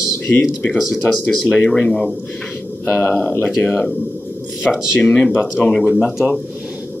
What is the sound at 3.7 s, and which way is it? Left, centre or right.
Speech, centre.